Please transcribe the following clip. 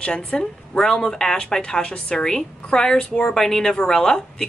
Jensen, Realm of Ash by Tasha Suri, Crier's War by Nina Varela, The